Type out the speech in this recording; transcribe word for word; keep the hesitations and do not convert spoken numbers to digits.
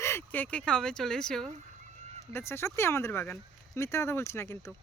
কে কে খাবে চলে এসো। এটা হচ্ছে সত্যি আমাদের বাগান, মিথ্যা কথা বলছি না কিন্তু।